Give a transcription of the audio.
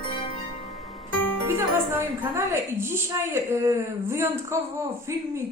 Witam Was na moim kanale i dzisiaj wyjątkowo filmik.